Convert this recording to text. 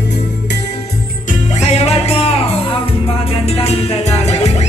Sayawan mo ang magandang dalaga.